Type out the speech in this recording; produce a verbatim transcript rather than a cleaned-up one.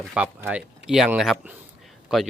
ปรับเอียงนะครับ ก็อยู่